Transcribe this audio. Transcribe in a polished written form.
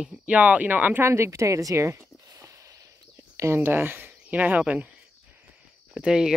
Y'all, you know, I'm trying to dig potatoes here. And you're not helping. But there you go.